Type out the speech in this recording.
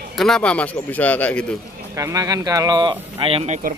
Kenapa, Mas, kok bisa kayak gitu? Karena kan kalau ayam ekor